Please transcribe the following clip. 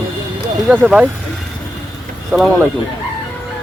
ঠিক আছে ভাই, সালাম আলাইকুম।